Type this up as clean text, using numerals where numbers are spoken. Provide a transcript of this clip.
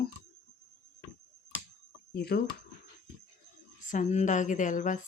ಇದು ಸಣ್ಣದಾಗಿದೆ ಅಲ್ವಾ?